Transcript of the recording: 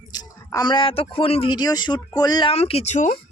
আমরা এতক্ষণ video shoot করলাম কিছু।